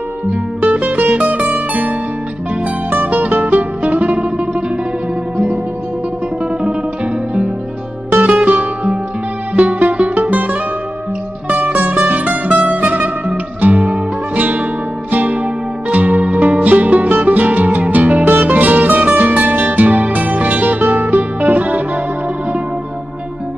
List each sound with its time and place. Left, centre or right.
0.3 s music: right
2.9 s music: right
8.3 s music: right